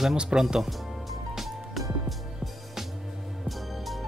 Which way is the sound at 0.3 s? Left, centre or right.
Centre.